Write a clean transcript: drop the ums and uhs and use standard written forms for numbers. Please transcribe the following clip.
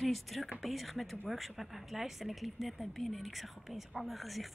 Iedereen is druk bezig met de workshop en aan het luisteren. En ik liep net naar binnen en ik zag opeens alle gezichten.